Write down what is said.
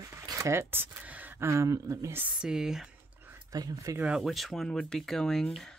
kit. Let me see if I can figure out which one would be going.